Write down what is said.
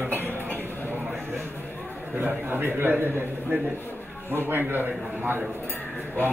முழு.